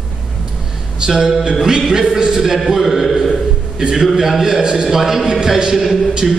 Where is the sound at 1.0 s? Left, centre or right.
Right.